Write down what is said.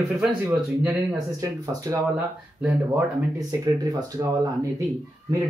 Preference ఇవ్వచ్చు. Engineering assistant first కావాలా లేదంటే ward amenities secretary first కావాలా అనేది మీరు.